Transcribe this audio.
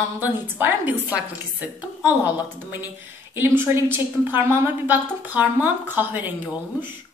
Andan itibaren bir ıslaklık hissettim. Allah Allah dedim, hani elimi şöyle bir çektim, parmağıma bir baktım, parmağım kahverengi olmuş.